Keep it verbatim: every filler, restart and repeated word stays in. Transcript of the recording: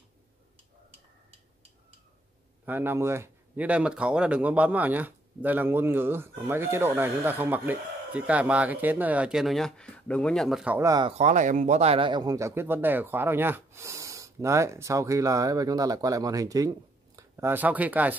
Đấy, năm mươi. Như đây mật khẩu là đừng có bấm vào nhá. Đây là ngôn ngữ, mấy cái chế độ này chúng ta không mặc định, chỉ cài ba cái trên trên thôi nhá. Đừng có nhận mật khẩu là khóa là em bó tay đấy, em không giải quyết vấn đề khóa đâu nhá. Đấy, sau khi là bây chúng ta lại quay lại màn hình chính. À, sau khi cài.